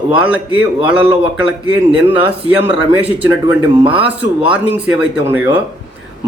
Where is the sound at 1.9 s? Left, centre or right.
Centre.